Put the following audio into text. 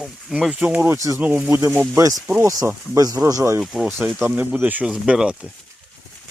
Ми в цьому році знову будемо без проса, без врожаю проса, і там не буде що збирати.